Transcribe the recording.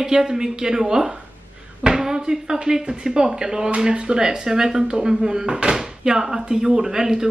Jättemycket då. Och hon har typ varit lite tillbakadragen efter det. Så jag vet inte om hon, ja, att det gjorde väldigt